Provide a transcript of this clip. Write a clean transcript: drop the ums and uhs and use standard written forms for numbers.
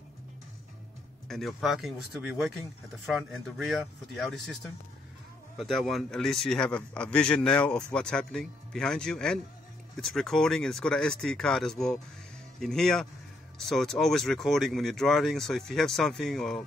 And your parking will still be working at the front and the rear for the Audy system. But that one, at least you have a vision now of what's happening behind you, and it's recording, and it's got an SD card as well in here, so it's always recording when you're driving. So if you have something or